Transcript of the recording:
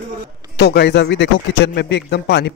तो गाइस अभी देखो किचन में भी एकदम पानी।